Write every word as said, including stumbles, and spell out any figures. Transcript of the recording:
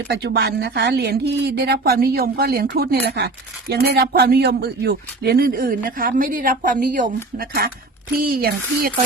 ปัจจุบันนะคะ เหรียญที่ได้รับความนิยมก็เหรียญครุฑนี่แหละค่ะ ยังได้รับความนิยมอยู่เหรียญอื่นๆนะคะ ไม่ได้รับความนิยมนะคะ ที่อย่างที่ก็